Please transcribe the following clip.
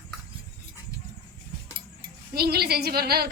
நீங்களும் செஞ்சு பாருங்க.